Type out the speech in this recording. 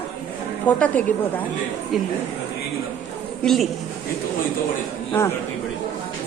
Photo ತೆಗಿಬೋದಾ ಇಲ್ಲಿ? ಇಲ್ಲಿ. ಹಾಂ.